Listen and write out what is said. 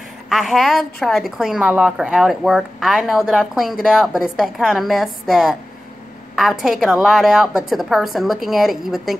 I have tried to clean my locker out at work. I know that I've cleaned it out, but it's that kind of mess that I've taken a lot out, but to the person looking at it, you would think